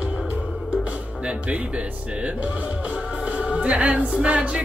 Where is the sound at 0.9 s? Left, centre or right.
Right.